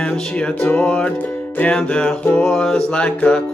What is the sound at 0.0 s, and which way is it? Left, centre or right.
Music, centre.